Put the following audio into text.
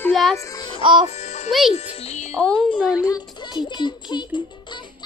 Last off. Wait. Oh no.